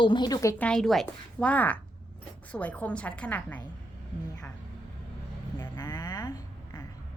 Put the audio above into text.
ซูมให้ดูใกล้ๆด้วยว่า สวยคมชัดขนาดไหน นี่ค่ะ เดี๋ยวนะ อ่ะ